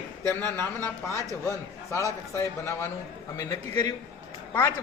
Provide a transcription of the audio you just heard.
તેમના નામના 5 વન શાળા કક્ષાએ બનાવવાનું અમે નક્કી કર્યું. 5.